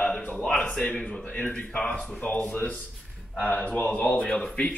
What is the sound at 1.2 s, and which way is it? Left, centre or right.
Speech, left.